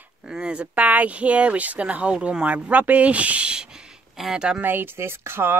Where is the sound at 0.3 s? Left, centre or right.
Right.